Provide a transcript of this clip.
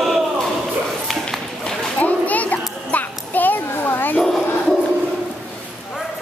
And there's that big one.